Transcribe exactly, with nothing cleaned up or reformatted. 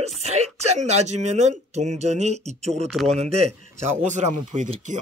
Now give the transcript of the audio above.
살짝 놔주면은 동전이 이쪽으로 들어오는데, 자, 옷을 한번 보여드릴게요.